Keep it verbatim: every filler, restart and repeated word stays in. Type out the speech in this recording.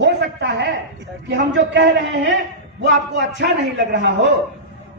हो सकता है कि हम जो कह रहे हैं वो आपको अच्छा नहीं लग रहा हो।